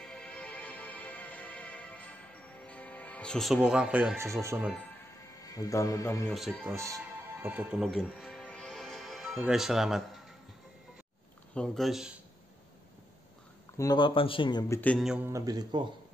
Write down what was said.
Susubukan ko yon sa susunod. Mag-download ng music tapos patutunogin. So guys, salamat. So guys, kung napapansin nyo, bitin yung nabili ko.